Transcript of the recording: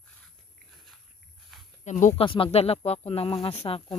Yan, bukas magdala po ako ng mga sako.